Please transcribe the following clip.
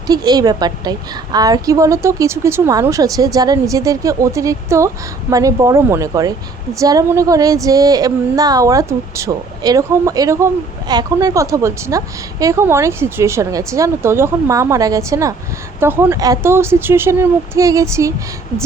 ঠিক এই ব্যাপারটাই। আর কি বলতো, কিছু কিছু মানুষ আছে যারা নিজেদেরকে অতিরিক্ত মানে বড় মনে করে, যারা মনে করে যে না ওরা তুচ্ছ। এরকম এরকম এখনের কথা বলছি না, এরকম অনেক সিচুয়েশান গেছে জানো তো। যখন মা মারা গেছে না, তখন এত সিচুয়েশানের মুখ থেকে গেছি।